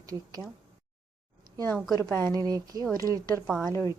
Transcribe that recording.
വയ്ക്കാം. ഇനി നമുക്കൊരു പാനിലേക്ക് 1 ലിറ്റർ പാലൊഴിക്കാം.